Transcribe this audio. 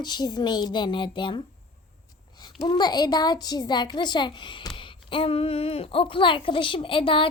Çizmeyi denedim. Bunu da Eda çizdi arkadaşlar. Okul arkadaşım Eda.